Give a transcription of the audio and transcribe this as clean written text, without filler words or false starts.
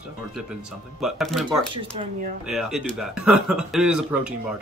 Or dip in something. But peppermint bark. Texture's throwing me off. Yeah, it do that. It is a protein bar.